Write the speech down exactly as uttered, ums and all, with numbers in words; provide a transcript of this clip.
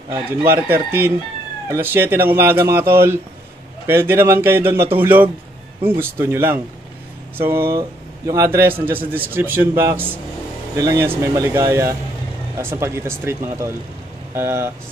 Uh, January thirteen, alas siyete ng umaga mga tol. Pwede naman kayo doon matulog kung gusto nyo lang. So, yung address nandiyan sa description box. Diyan lang yan sa may Maligaya, uh, Sampaguita Street mga tol. Uh,